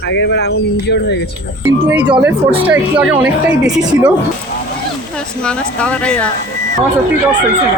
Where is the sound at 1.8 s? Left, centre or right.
Centre.